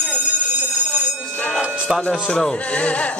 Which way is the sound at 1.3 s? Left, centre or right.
Left.